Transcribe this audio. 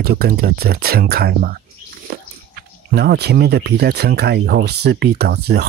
就跟着这撑开嘛。然后前面的皮带撑开以后，势必导致。